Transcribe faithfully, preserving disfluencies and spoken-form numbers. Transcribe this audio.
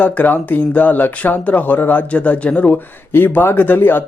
ಕ್ರಾಂತಿಯಿಂದ ಲಕ್ಷಾಂತರ ಹೊರ ರಾಜ್ಯದ ಜನರು ಈ ಭಾಗದಲ್ಲಿ.